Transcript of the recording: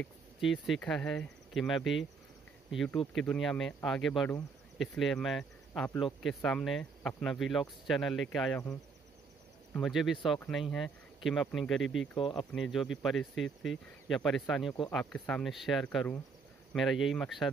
एक चीज़ सीखा है कि मैं भी यूट्यूब की दुनिया में आगे बढ़ूं, इसलिए मैं आप लोग के सामने अपना व्लॉग्स चैनल लेके आया हूं। मुझे भी शौक़ नहीं है कि मैं अपनी गरीबी को, अपनी जो भी परिस्थिति या परेशानियों को आपके सामने शेयर करूं। मेरा यही मकसद।